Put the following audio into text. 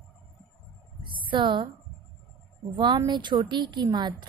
स, व में छोटी की मात्रा।